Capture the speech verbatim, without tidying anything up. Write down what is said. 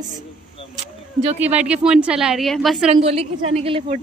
जो कि बैठ के फोन चला रही है, बस रंगोली खिंचाने के लिए फोटो।